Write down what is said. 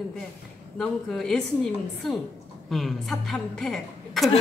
근데 너무 그 예수님 승, 사탄 패.